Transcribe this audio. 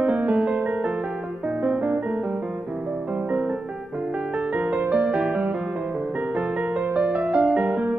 (no speech)